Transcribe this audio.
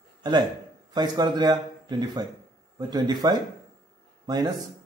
അല്ലേ? 5 സ്ക്വയർ എത്രയാ? 25. അപ്പോൾ 25 മൈനസ്.